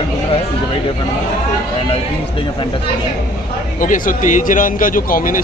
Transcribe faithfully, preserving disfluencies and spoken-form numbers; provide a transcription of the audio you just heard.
Kundra है, is a very dear friend and I think he's playing a fantastic game. Okay, so Tej run का जो combination.